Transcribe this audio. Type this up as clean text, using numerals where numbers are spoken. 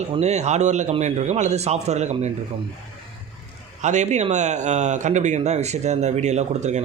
ஒன்று ஹார்ட்வேரில் கம்ப்ளைண்ட் இருக்கும் அல்லது சாஃப்ட்வேரில் கம்ப்ளைண்ட் இருக்கும். அதை எப்படி நம்ம கண்டுபிடிக்கின்ற விஷயத்தை அந்த வீடியோவில் கொடுத்துருக்கேன்.